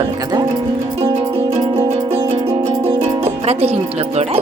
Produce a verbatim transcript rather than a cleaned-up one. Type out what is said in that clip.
కదా. ప్రతి ఇంట్లో కూడా.